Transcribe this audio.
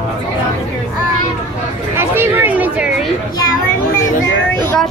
I say we're in Missouri. Yeah, we're in Missouri. We got